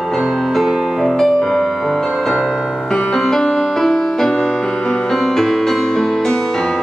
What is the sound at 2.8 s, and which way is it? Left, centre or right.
Music, centre.